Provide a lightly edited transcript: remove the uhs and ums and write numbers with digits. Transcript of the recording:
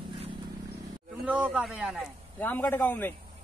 तुम लोगों को कहाँ पे जाना है? रामगढ़ गांव में।